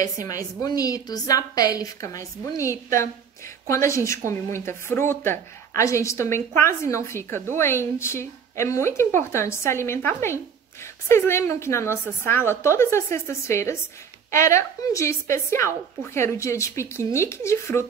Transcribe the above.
Parecem mais bonitos, a pele fica mais bonita. Quando a gente come muita fruta, a gente também quase não fica doente. É muito importante se alimentar bem. Vocês lembram que na nossa sala, todas as sextas-feiras, era um dia especial, porque era o dia de piquenique de frutas.